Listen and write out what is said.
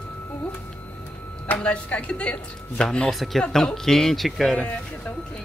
Dá vontade de ficar aqui dentro. Nossa, aqui é tão quente, cara. É, aqui é tão quente.